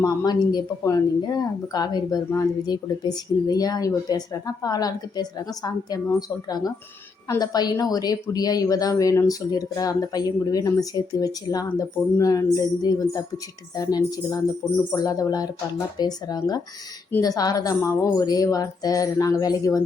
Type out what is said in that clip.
அம்மா நீங்கள் எப்போ போனீங்க? காவேரி பருமா அந்த விஜய் கூட பேசிக்கணும். ஏன் இவ பேசுகிறான்னா அப்போ ஆளாளுக்கு பேசுகிறாங்க. சாந்தி அம்மாவும் சொல்கிறாங்க, அந்த பையனும் ஒரே புடியாக இவ தான் வேணும்னு சொல்லியிருக்கிறா, அந்த பையன் கூடவே நம்ம சேர்த்து வச்சிடலாம், அந்த பொண்ணுலேருந்து இவன் தப்பிச்சுட்டு தான் நினச்சிக்கலாம், அந்த பொண்ணு பொல்லாதவளாக இருப்பான்லாம் பேசுகிறாங்க. இந்த சாரதாம்மாவும் ஒரே வார்த்தை, நாங்கள் விலகி வந்து.